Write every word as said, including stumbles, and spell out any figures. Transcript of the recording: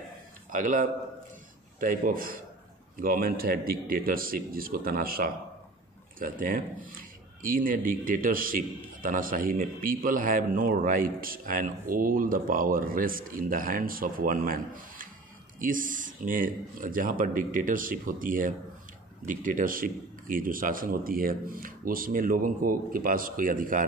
अगला type of government है dictatorship, जिसको तानाशाह कहते हैं। इन ए डिक्टेटरशिप, तानाशाही में, people have no right and all the power rest in the hands of one man. इसमें जहाँ पर डिक्टेटरशिप होती है, डिक्टेटरशिप की जो शासन होती है, उसमें लोगों को के पास कोई अधिकार।